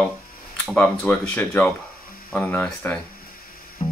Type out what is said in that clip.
About having to work a shit job on a nice day.